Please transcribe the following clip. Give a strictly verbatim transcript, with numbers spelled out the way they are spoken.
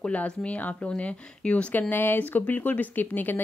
को लाजमी आप लोगों ने यूज़ करना है, इसको बिल्कुल भी स्किप नहीं करना।